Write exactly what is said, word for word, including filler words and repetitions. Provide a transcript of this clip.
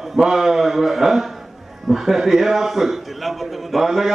మా ఆ? ఏ రాష్ట్రం మా అన్నగారు.